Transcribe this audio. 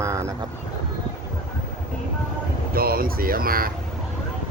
มานะครับ จอมันเสียมา